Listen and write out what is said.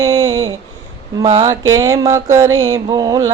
માં કેમ કરી ભૂલાય?